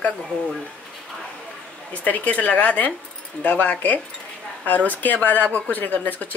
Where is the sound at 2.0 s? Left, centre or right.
Left.